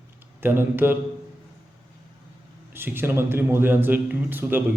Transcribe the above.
त्यानंतर शिक्षणमंत्री महोदयांचं ट्विटसुद्धा बघितलं.